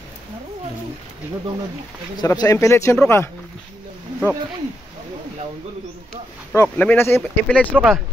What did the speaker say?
Sarap sa Impelets yan, Rock ah. Rock. Rock, lami na sa Impelets, Rock ah.